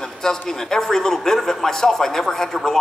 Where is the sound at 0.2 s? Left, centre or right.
Centre.